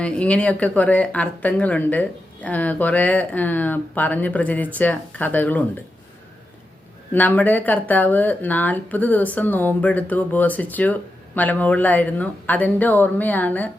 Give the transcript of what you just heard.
ഇങ്ങനെയൊക്കെ കുറേ അർത്ഥങ്ങളുണ്ട്, കുറേ പറഞ്ഞ് പ്രചരിച്ച കഥകളുണ്ട്. നമ്മുടെ കർത്താവ് 40 ദിവസം നോമ്പെടുത്തു ഉപവസിച്ചു മലമുകളിലായിരുന്നു. അതിന്റെ ഓർമ്മയാണ്.